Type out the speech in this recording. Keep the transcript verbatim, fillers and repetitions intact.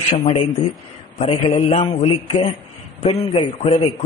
சந்தோஷமடைந்து பறைகளெல்லாம் ஒலிக்க பெண்கள் குரவை.